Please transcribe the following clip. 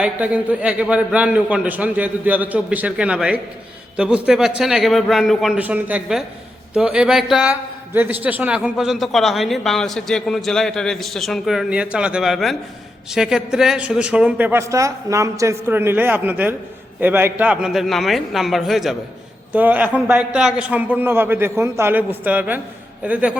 বাইকটা কিন্তু একেবারে brand new condition, যেহেতু 2024-এর কেনা বাইক, তো বুঝতেই পারছেন একেবারে ব্র্যান্ড নিউ কন্ডিশনে থাকবে। তো এই বাইকটা রেজিস্ট্রেশন এখন পর্যন্ত করা হয়নি, বাংলাদেশের যে কোনো জেলায় এটা রেজিস্ট্রেশন করে নিয়ে চালাতে পারবেন। সেক্ষেত্রে শুধু শোরুম পেপারসটা নাম চেঞ্জ করে নিলেই আপনাদের এই বাইকটা আপনাদের নামে নাম্বার হয়ে যাবে। তো এখন বাইকটা আগে সম্পূর্ণভাবে দেখুন, তাহলে বুঝতে পারবেন। এতে দেখুন।